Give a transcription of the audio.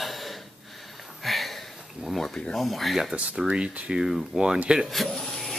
One more, Peter. One more. You got this. 3, 2, 1, hit it.